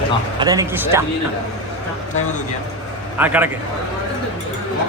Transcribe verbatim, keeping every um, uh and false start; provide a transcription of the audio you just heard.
അതെനിക്കിഷ്ടം. ആ കിടക്ക്.